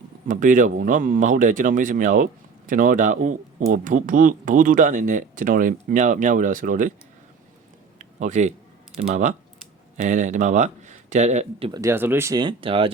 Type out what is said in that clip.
မပေးတော့ဘူးနော်မဟုတ်တယ်ကျွန်တော်မိတ်ဆွေများကိုကျွန်တော်ဒါဥဟိုဘူးဘူးဘူးသူတအနေနဲ့ကျွန်တော်တွေမျှဝေတာဆိုတော့လေ။ Okay ဒီမှာပါ။အဲဒီမှာပါ။ဒီဆိုလို့ရှိရင်ဒါ။